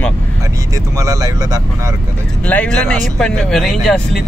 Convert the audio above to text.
मग. आणि ते तुम्हाला लाईव्हला दाखवणार कदाचित. लाईव्हला नाही, पण रेंज असली.